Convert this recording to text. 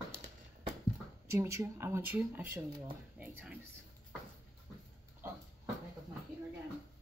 Jimmy Choo, I Want You. I've shown you all many times. Oh, back of my hair again.